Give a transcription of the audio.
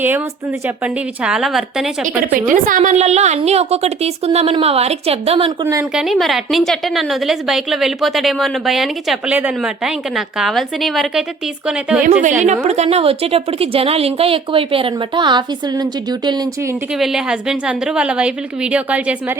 ఏమొస్తుంది చెప్పండి. ఇవి చాలా వర్తనే చెప్పొచ్చు. ఇక్కడ పెట్టిన సామాన్లలో అన్ని ఒక్కొక్కటి తీసుకుందామని మా వారికి చెప్దాం అనుకున్నాను, కానీ మరి అట్నుంచి అట్టే నన్ను వదిలేసి బైక్ లో వెళ్ళిపోతాడేమో అన్న భయానికి చెప్పలేదన్నమాట. ఇంకా నాకు కావాల్సిన వరకు అయితే తీసుకొని అయితే మేము వెళ్ళినప్పుడు కన్నా వచ్చేటప్పటికి జనాలు ఇంకా ఎక్కువైపోయారనమాట. ఆఫీసుల నుంచి, డ్యూటీల నుంచి ఇంటికి వెళ్లే హస్బెండ్స్ అందరూ వాళ్ళ వైఫ్లకి వీడియో కాల్ చేసి మరి.